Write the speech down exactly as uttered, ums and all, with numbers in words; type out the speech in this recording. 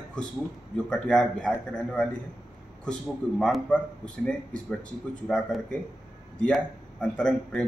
खुशबू जो कटिहार बिहार के रहने वाली है, खुशबू की मांग पर उसने इस बच्ची को चुरा करके दिया। अंतरंग प्रेम।